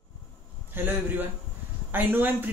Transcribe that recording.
Hello everyone. I know I'm